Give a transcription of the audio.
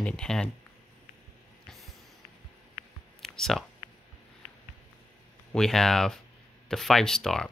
In hand. So we have the 5-star.